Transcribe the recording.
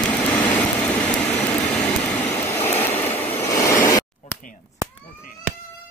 More cans. More cans.